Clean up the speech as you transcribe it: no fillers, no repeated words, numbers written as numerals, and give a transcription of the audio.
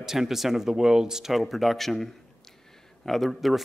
10% of the world's total production. The